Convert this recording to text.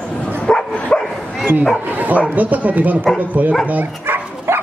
Aw na tak kha tikhan a phul a khawi a tikhan.